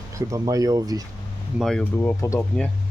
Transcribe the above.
Chyba majowi. W maju było podobnie.